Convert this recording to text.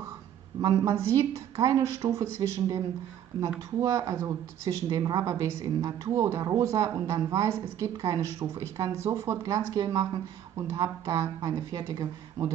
Man sieht keine Stufe zwischen dem Natur, also zwischen dem Rubber Base in Natur oder Rosa und dann Weiß. Es gibt keine Stufe. Ich kann sofort Glanzgel machen und habe da meine fertige Modell.